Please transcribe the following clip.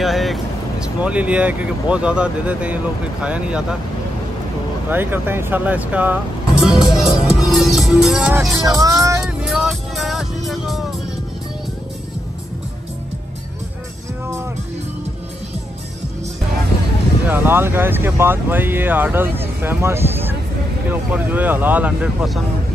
है, एक स्मॉल ही लिया है क्योंकि बहुत ज़्यादा दे देते हैं ये लोग, फिर खाया नहीं जाता। तो ट्राई करते हैं इंशाल्लाह इसका। न्यूयॉर्क की अयाशी देखो, ये हलाल का। इसके बाद भाई ये आडल्स फेमस के ऊपर जो है हलाल 100%।